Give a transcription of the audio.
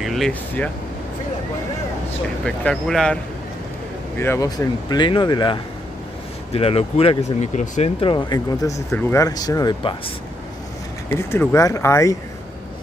Iglesia espectacular. Mira vos, en pleno de la locura que es el microcentro, encontrás este lugar lleno de paz. En este lugar hay